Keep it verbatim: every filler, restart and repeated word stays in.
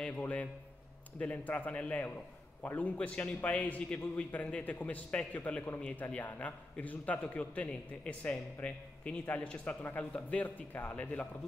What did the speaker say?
Dell'entrata nell'euro. Qualunque siano i paesi che voi vi prendete come specchio per l'economia italiana, il risultato che ottenete è sempre che in Italia c'è stata una caduta verticale della produzione.